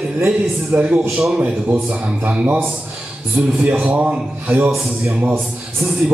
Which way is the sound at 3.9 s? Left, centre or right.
Right.